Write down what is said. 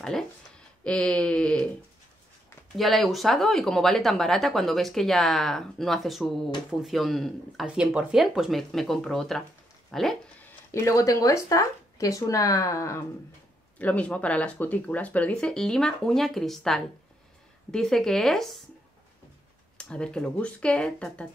¿Vale? Ya la he usado y como vale tan barata, cuando ves que ya no hace su función al 100%, pues me compro otra, ¿vale? Y luego tengo esta, que es una... lo mismo para las cutículas, pero dice lima uña cristal. Dice que es... A ver que lo busque.